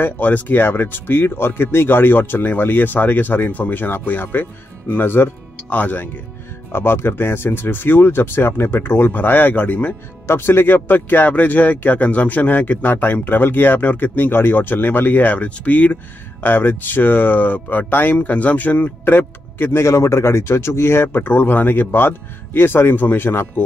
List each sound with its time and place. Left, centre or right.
0.0 s speech: left
6.7 s speech: left
10.2 s speech: left
19.8 s speech: left